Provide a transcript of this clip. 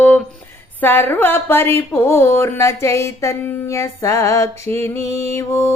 సర్వపరిపూర్ణ చైతన్య సాక్షి నీవు.